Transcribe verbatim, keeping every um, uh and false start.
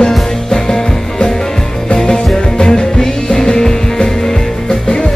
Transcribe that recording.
You said you'd be.